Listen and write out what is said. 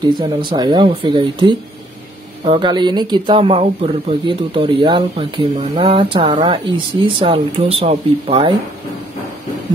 Di channel saya Wafik ID. Kali ini kita mau berbagi tutorial bagaimana cara isi saldo ShopeePay.